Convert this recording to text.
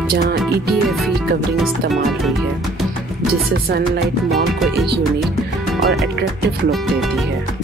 जहां ETFE covering इस्तेमाल हुई है, जिससे सनलाइट मॉल को एक यूनिक और अट्रैक्टिव लुक देती है।